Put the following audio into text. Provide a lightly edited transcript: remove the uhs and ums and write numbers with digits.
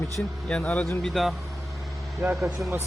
için, yani aracın bir daha yağ kaçırması.